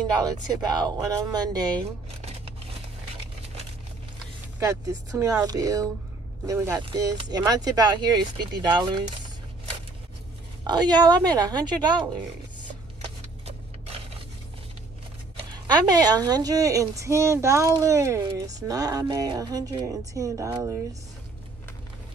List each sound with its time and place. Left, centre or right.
0.5 s a woman's voice: centre
4.6 s a woman's voice: centre
10.6 s a woman's voice: centre
15.6 s a woman's voice: centre